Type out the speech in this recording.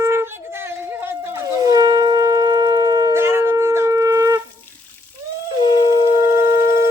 লেগে যায়।